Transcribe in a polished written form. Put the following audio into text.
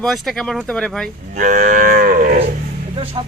বয়সটা কেমন হতে পারে ভাই? এটা 7।